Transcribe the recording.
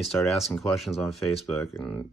You start asking questions on Facebook and